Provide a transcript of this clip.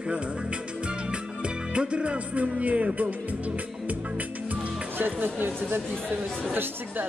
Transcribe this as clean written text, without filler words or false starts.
Под разным небом. Сейчас начнете записывать. Это же всегда.